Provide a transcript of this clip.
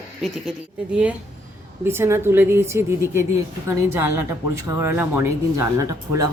প্রীতিকে দিয়ে দিয়ে বিছানা তুলে দিয়েছি, দিদিকে দিয়ে একটুখানি জানলাটা পরিষ্কার করালাম। অনেকদিন জানলাটা খোলা।